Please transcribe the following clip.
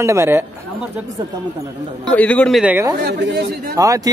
మరి ఇది కూడా మీదే కదా?